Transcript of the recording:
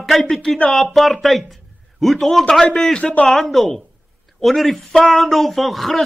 Kyk bietjie na apartheid. Hoe het ons daai mense behandel? Onder die vaandel van Christus.